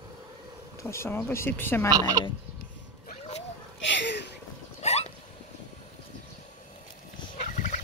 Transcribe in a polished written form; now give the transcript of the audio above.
تا شما باشید پیش من نیاید.